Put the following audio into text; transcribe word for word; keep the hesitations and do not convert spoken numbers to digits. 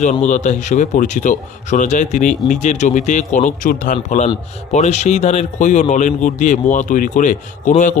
জন্মদাতা হিসেবে পরিচিত। শোনা যায়, তিনি নিজের জমিতে কনকচূড় ধান ফলান। পরে সেই ধানের খই ও নলেন গুড় দিয়ে মোয়া তৈরি করে কোনো এক।